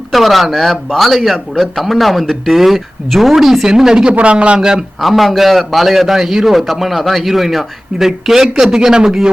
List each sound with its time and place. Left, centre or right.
0.1 s a man's voice: centre
4.2 s a man's voice: right
4.9 s a man's voice: centre